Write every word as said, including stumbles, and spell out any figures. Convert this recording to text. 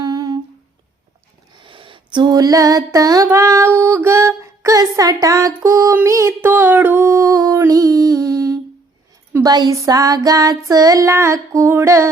चुलत भाऊ ग कसा टाकू मी तोडूनी, बाई सागाच लाकूड.